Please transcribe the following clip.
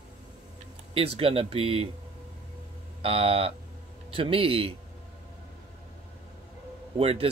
Is going to be, to me, where this